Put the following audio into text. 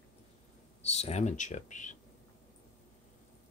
Salmon chips.